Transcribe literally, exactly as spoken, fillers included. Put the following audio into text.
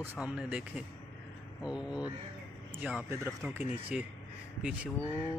सामने देखें और यहाँ पे दरख्तों के नीचे पीछे वो।